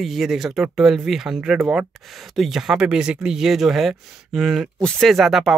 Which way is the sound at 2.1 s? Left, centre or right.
Centre.